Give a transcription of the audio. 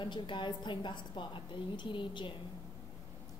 Bunch of guys playing basketball at the UTD gym.